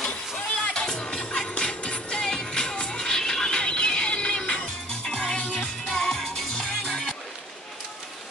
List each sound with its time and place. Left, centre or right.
0.7 s music: centre